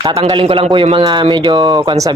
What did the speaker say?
Tatanggalin ko lang po yung mga medyo kwan sa